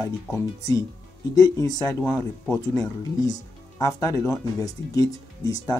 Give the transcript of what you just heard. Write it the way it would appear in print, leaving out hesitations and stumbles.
By di committee. E dey inside one report wey dem release after dem don investigate di start.